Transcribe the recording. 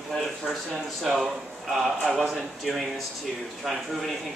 Competitive person, so I wasn't doing this to try and prove anything.